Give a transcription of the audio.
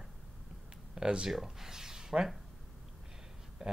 as 0, right?